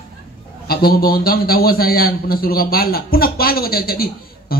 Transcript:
A'bongong-bongong tong taua sayang punna sulukang balla'. Punna palako ca'di-ca'di.